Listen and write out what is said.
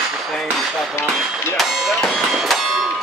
The same stuff on it. Yeah.